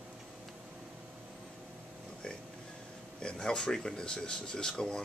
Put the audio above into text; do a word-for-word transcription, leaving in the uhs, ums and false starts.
Okay. And how frequent is this? Does this go on?